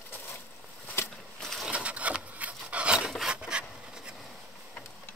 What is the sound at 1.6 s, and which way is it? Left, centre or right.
Wood, right.